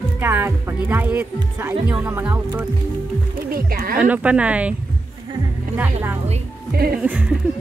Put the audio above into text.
Kag paghidait sa inyo nga mga utod. Hindi ka? Ano pa, Nay? Na lang.